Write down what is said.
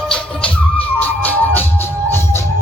(no speech)